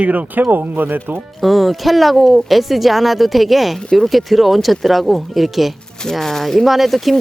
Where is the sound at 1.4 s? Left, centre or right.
Centre.